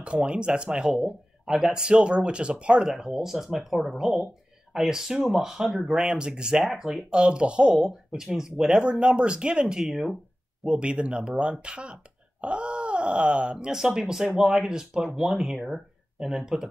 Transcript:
Coins, that's my whole. I've got silver, which is a part of that whole, so that's my part of a whole. I assume 100 grams exactly of the whole, which means whatever number's given to you will be the number on top. Ah, some people say, well, I can just put 1 here and then put the